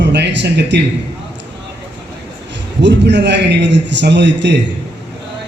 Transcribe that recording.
Lions சங்கத்தில் உறுப்பினராக இணைவதற்கு சம்மதித்து.